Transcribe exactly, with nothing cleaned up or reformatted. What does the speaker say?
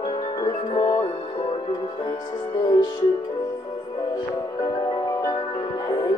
With more important places they should be.